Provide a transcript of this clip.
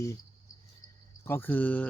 ก็คือ